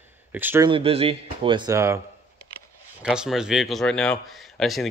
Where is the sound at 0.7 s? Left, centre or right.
Right.